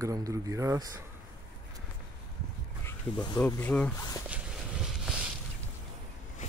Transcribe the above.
Gram drugi raz. Już chyba dobrze.